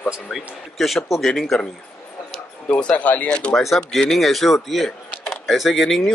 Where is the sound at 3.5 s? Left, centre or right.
Centre.